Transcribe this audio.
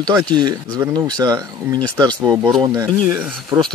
Результаті звернувся у Міністерство оборони. Мені просто